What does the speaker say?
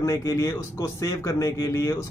के लिए, उसको सेव करने के लिए,